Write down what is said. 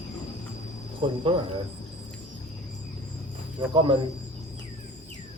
คนฝรั่งนะ แล้วก็มัน